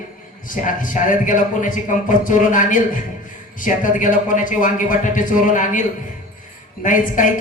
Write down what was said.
शाळेत गेला कोणाची कंपास चोरून आणील, शेतात गेला कोणाचे वांगे बटाटे चोरून आणील, नाहीच काही.